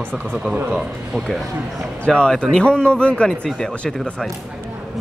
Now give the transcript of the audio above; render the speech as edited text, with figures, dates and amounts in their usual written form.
そっかそっかそっか。 OK。じゃあ、日本の文化について教えてください。